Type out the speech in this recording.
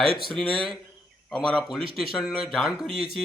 સાહેબશ્રીને, અમારા પોલીસ સ્ટેશનને જાણ કરીએ છીએ.